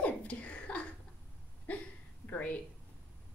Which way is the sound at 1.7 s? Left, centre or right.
Centre.